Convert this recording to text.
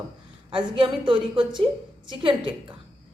আজকে আমি তৈরি করছি চিকেন টিক্কা।